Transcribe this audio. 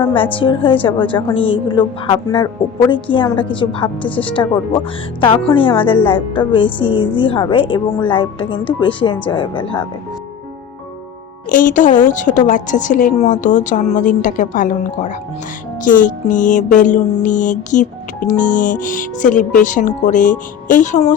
Mature হয়ে যাব, যখনই এইগুলো ভাবনার উপরে গিয়ে আমরা কিছু ভাবতে চেষ্টা করব, তখনই আমাদের লাইফটা বেশি ইজি হবে এবং লাইফটা কিন্তু বেশি এনজয়েবল হবে। এই ধরো ছোট বাচ্চা ছেলের মতো জন্মদিনটাকে পালন করা, কেক নিয়ে, বেলুন নিয়ে, গিফট নিয়ে সেলিব্রেশন করে, এই সমস্ত।